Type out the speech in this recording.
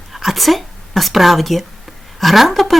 А це, насправді, гранд.